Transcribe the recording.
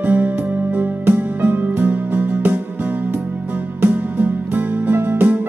(no speech)